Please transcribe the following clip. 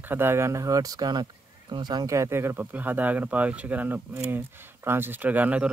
හදාගන්න හර්ට්ස් ගානක් සංඛ්‍යාතයකට අපි හදාගෙන පාවිච්චි කරන්න මේ ට්‍රාන්සිස්ටර් ගන්න. ඒතකොට.